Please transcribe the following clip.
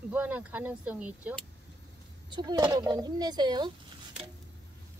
무한한 가능성이 있죠. 초보 여러분 힘내세요.